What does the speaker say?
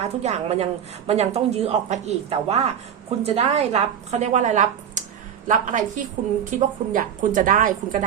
ทุกอย่างมันยังต้องยื้อออกไปอีก แต่ว่าคุณจะได้รับเขาเรียกว่าอะไรรับอะไรที่คุณคิดว่าคุณอยากคุณจะได้คุณก็ได้